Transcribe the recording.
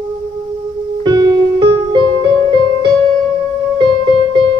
(no speech)